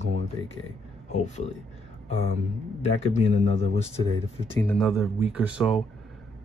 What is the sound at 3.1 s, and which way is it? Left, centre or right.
Speech, left.